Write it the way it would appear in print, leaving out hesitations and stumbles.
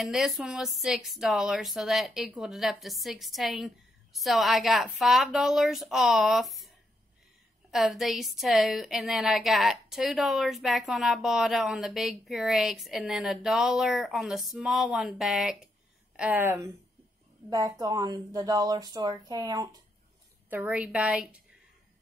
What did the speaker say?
And this one was $6, so that equaled it up to $16. So I got $5 off of these two, and then I got $2 back on Ibotta on the big Purex, and then $1 on the small one back on the dollar store account, the rebate.